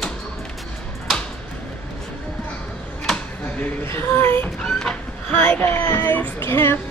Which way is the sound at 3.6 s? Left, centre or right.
Left.